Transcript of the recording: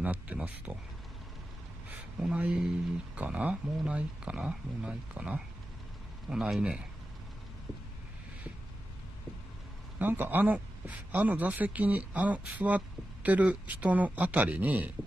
なってますと。もうないかな、もうないかな、もうないかな、もうないね。なんかあの座席に、座ってる人のあたりに、